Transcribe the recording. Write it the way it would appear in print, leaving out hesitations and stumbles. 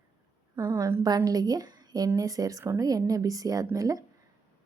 ಬಾಣಲಿಗೆ ಎಣ್ಣೆ ಸೇರಿಸ್ಕೊಂಡು ಎಣ್ಣೆ ಬಿಸಿ ಆದಮೇಲೆ.